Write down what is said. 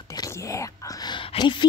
Derrière. Allez, vite.